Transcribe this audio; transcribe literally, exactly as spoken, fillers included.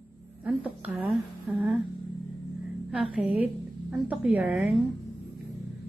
Antok ka? Ha? Ha, Kate? Antok yarn?